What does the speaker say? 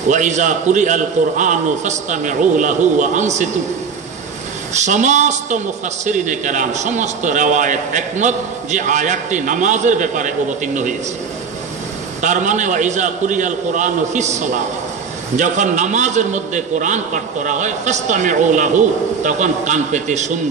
ওয়াইজা কুরিআল কোরআনু ফাসতামিউ লাহু ওয়া আনসিতু। সমস্ত মুফাসসিরিনে কেরাম, সমস্ত রেওয়ায়েত একমত যে আয়াতটি নামাজের ব্যাপারে অবতীর্ণ হয়েছে। তার মানে ওয়াইজা কুরিয়াল কোরআন ফিস সালাহ, যখন নামাজের মধ্যে কোরআন পাঠ করা হয়, ফাসতামিউ লাহু, তখন কান পেতে শুনবে।